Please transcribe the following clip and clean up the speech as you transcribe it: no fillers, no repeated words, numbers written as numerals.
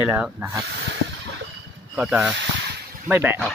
แล้วนะครับ ก็จะ ไม่แบะออก